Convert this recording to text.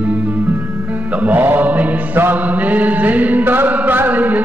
The morning sun is in the valley.